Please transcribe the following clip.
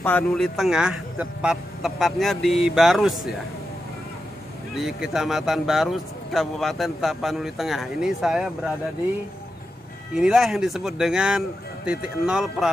Tapanuli Tengah, tepatnya di Barus ya. Di Kecamatan Barus, Kabupaten Tapanuli Tengah. Ini saya berada di, inilah yang disebut dengan titik nol.